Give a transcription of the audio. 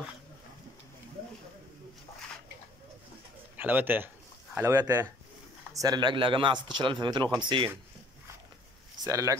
حلاوتها حلوياتها. سعر العجل يا جماعة 16250. سعر العجل.